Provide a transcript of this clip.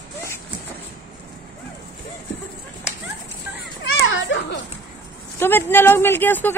तुम इतने लोग मिलके उसको।